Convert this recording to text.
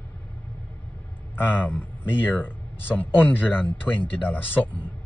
Me hear some $120 something.